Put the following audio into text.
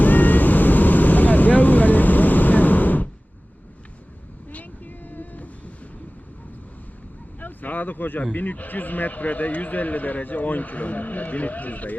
내 얼굴 가려. Thank you. Sadık Hoca 1300 metrede 150 derece 10 kilometre. 1300'de.